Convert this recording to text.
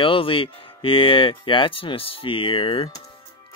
The atmosphere.